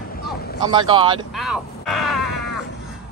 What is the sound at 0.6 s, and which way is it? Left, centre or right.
Speech, centre.